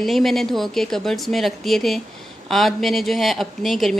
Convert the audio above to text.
पहले ही मैंने धो के कबर्ड्स में रख दिए थे। आज मैंने जो है अपने गर्मी।